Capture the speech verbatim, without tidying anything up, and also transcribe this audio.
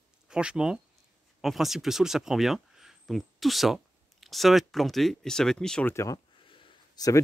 Franchement, en principe, le saule, ça prend bien. Donc tout ça, ça va être planté et ça va être mis sur le terrain. Ça va être